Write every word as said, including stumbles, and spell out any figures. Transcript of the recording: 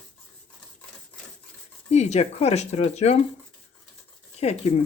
İyice karıştıracağım. Kekimi.